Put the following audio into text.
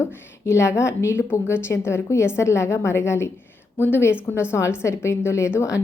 ఇలాగా నీళ్లు పొంగొచ్చేంత వరకు ఎసర్లాగా మరగాలి. ముందు వేసుకున్న సాల్ట్ సరిపోయిందో లేదో.